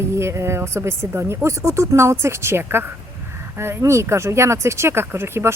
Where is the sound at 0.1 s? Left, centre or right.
Right.